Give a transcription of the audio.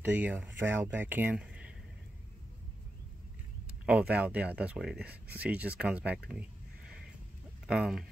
The valve back in. Oh, valve, yeah, that's what it is. See, it just comes back to me.